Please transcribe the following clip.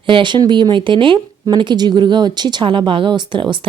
Ration బియ్యం అయితేనే మనకి జిగురుగా వచ్చి చాలా బాగా వస్తాయి.